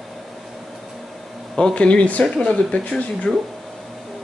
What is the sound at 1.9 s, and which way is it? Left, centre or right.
Speech, left.